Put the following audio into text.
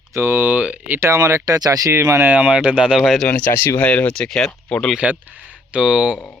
তো এটা আমার একটা চাষি, মানে আমার একটা দাদা ভাইয়ের, মানে চাষি ভাইয়ের হচ্ছে ক্ষেত, পটল ক্ষেত। তো।